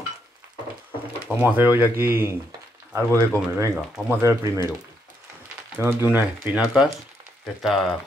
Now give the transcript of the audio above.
Vamos a hacer hoy aquí algo de comer. Venga, vamos a hacer el primero. Tengo aquí unas espinacas, estas.